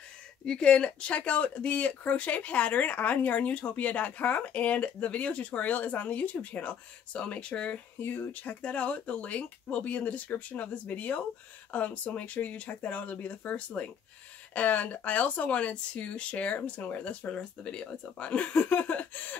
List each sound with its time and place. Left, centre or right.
0.5 s speech: centre
8.0 s speech: left